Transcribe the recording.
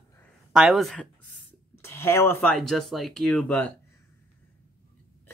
I was terrified just like you, but.